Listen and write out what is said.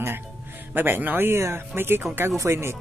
Mấy bạn nói mấy cái con cá rô phi này.